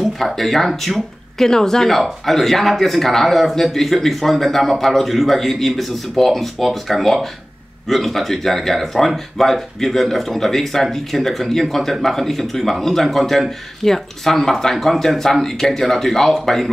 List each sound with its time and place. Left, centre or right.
0.4 s speech: centre